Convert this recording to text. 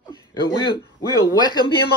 And we'll welcome him.